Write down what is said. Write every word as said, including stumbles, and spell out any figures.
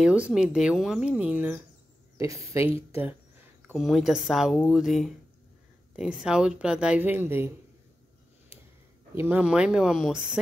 Deus me deu uma menina perfeita, com muita saúde. Tem saúde para dar e vender. E mamãe, meu amor,